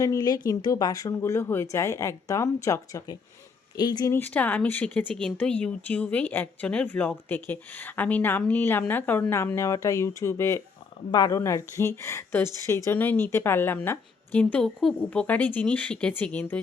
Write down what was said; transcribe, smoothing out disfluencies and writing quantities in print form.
নিলে কিন্তু বাসনগুলো হয়ে যায় একদম চকচকে। এই জিনিসটা আমি শিখেছি কিন্তু ইউটিউবেই একজনের ভ্লগ দেখে। আমি নাম নিলাম না, কারণ নাম নেওয়াটা ইউটিউবে বারণ আর কি, তো সেই জন্যই নিতে পারলাম না। কিন্তু খুব উপকারী জিনিস শিখেছি কিন্তু।